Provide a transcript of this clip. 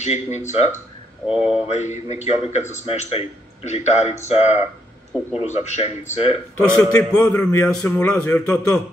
Žitnica, neki objekat za smeštaj žitarica, kukuruza, pšenice. To su ti podrumi, ja sam ulazio, je li to to?